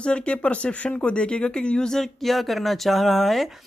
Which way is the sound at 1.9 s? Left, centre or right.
Centre.